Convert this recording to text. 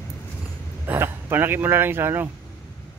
Panakip mo na lang sa ano.